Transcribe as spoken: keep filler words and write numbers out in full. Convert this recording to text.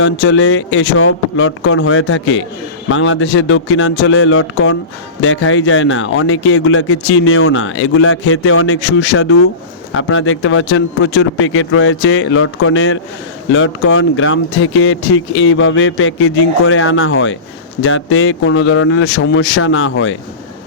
অঞ্চলে এসব লটকন হয়ে থাকে। বাংলাদেশের দক্ষিণাঞ্চলে লটকন দেখাই যায় না, অনেকে এগুলাকে চিনেও না। এগুলা খেতে অনেক সুস্বাদু। আপনারা দেখতে পাচ্ছেন প্রচুর প্যাকেট রয়েছে লটকনের। লটকন গ্রাম থেকে ঠিক এইভাবে প্যাকেজিং করে আনা হয় যাতে কোনো ধরনের সমস্যা না হয়।